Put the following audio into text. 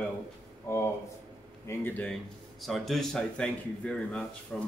Of Engadine. So I do say thank you very much from